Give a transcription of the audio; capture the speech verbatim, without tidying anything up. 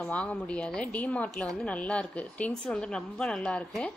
வாங்க முடியாது. டிமார்ட்டில் வந்து நல்லா இருக்குது. திங்ஸ் வந்து ரொம்ப நல்லா இருக்குது.